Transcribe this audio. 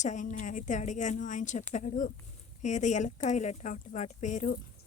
ఆయన అయితే అడిగాను, ఆయన చెప్పాడు ఏదో ఎలక్కాయలట వాటి పేరు.